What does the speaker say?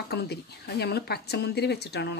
ഉണക്കമുന്തിരി, അത് നമ്മൾ പച്ചമുന്തിരി വെച്ചിട്ടാണ്.